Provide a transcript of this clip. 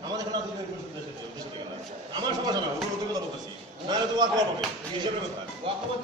আমাদের খেলা আমার সমস্যা না, ওদের কথা বলতেছি, নাহলে তো ওয়াক হবে হিসেবের কথা।